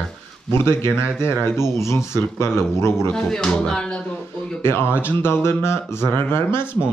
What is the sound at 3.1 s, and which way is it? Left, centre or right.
Speech, centre.